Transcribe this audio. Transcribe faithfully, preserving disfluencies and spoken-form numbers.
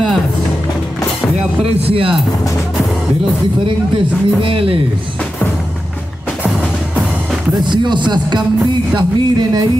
Se aprecia de los diferentes niveles. Preciosas cambitas, miren ahí.